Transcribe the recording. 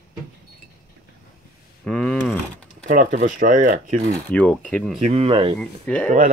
Product of Australia. Kidding. You're kidding. Kidding, mate. Yeah. The way